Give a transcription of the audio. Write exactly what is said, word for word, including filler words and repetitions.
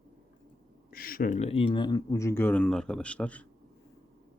Şöyle iğnenin ucu göründü arkadaşlar.